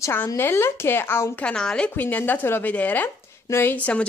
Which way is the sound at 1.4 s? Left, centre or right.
Centre.